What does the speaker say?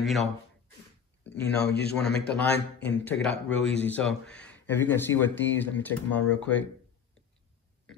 You just want to make the line and take it out real easy. So if you can see with these, let me take them out real quick.